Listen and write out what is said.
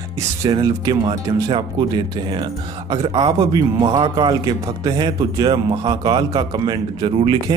इस चैनल के माध्यम से आपको देते हैं। अगर आप अभी महाकाल के भक्त हैं तो जय महाकाल का कमेंट जरूर लिखें।